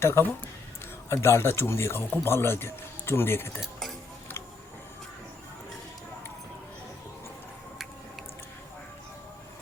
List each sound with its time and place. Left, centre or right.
0.0 s a man's voice: left
3.6 s speech: centre